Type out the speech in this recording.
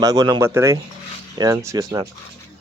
Bago ng battery. Yan, excuse na.